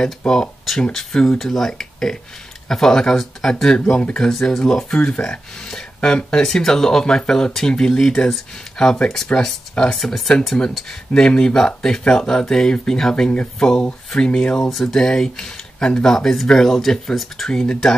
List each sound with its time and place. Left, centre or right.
0.0 s speech: centre
17.5 s speech: centre